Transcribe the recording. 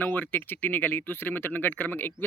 9वरती एक चिठ्ठी निघाली. दुसरी मित्रांनो, गट क्रमांक 21.